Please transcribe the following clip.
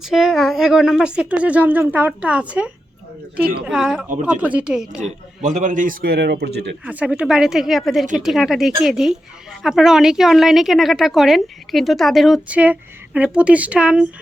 হচ্ছে 11 নম্বর সেক্টর যে জমজম টাওয়ারটা আছে, ঠিক অপোজিটে এটা। জি, বলতে পারেন যে স্কোয়ারের অপোজিটে। আচ্ছা, আমি একটু বাইরে থেকে আপনাদেরকে ঠিকানাটা দেখিয়ে দিই। আপনারা অনেকে অনলাইনে কেনাকাটা করেন, কিন্তু তাদের হচ্ছে মানে প্রতিষ্ঠান।